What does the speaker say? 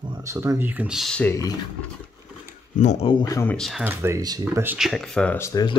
Right, so I don't know if you can see, not all helmets have these, so you best check first. There's